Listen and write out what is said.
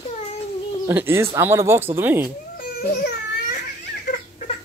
ইস, আমার বক্স তুমি।